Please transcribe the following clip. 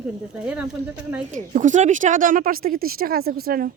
খুচরা 20 টাকা দাও, আমার পার্স থেকে 30 টাকা আছে, খুচরা নাও।